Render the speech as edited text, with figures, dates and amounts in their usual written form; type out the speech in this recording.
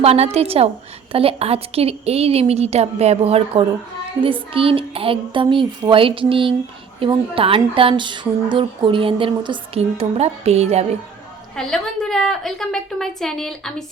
বানাতে চাও তাহলে আজকের এই রেমেডিটা ব্যবহার করো। তোমাদের স্কিন একদমই হোয়াইটনিং এবং টান টান সুন্দর কোরিয়ানদের মতো স্কিন তোমরা পেয়ে যাবে। হ্যালো বন্ধুরা, welcome back to my channel. আমি